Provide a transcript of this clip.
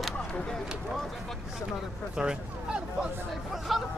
Sorry.